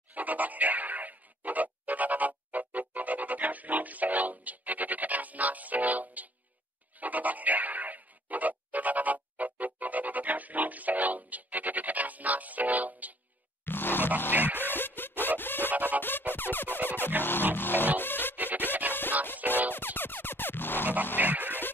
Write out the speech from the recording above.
F not found. F not found. F not found. F not found. F not found. F not found.